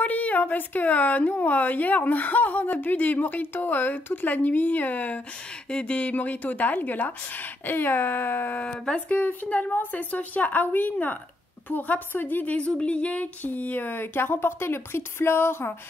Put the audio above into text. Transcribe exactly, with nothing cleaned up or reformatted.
Hein, parce que euh, nous, euh, hier, on a, on a bu des mojitos euh, toute la nuit, euh, et des mojitos d'algues, là. Et euh, parce que finalement, c'est Sophia Aouine pour Rhapsodie des Oubliés qui, euh, qui a remporté le prix de Flore.